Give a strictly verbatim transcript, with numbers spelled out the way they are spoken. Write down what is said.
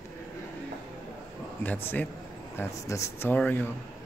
That's it. That's the story of.